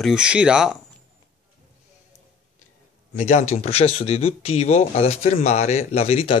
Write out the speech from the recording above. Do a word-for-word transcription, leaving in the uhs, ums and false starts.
Riuscirà, mediante un processo deduttivo, ad affermare la verità.